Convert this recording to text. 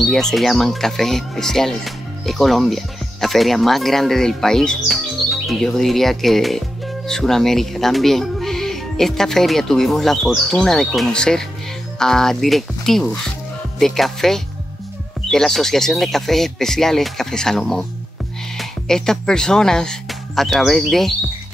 Día se llaman Cafés Especiales de Colombia, la feria más grande del país y yo diría que de Sudamérica también. Esta feria tuvimos la fortuna de conocer a directivos de café de la Asociación de Cafés Especiales Café Salomón. Estas personas, a través de